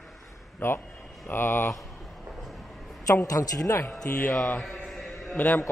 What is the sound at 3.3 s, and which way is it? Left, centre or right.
Speech, left.